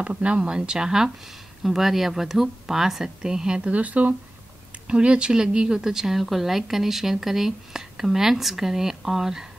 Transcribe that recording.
अपना मनचाहा वर या वधू पा सकते हैं। तो दोस्तों, वीडियो अच्छी लगी हो तो चैनल को लाइक करें, शेयर करें, कमेंट्स करें और।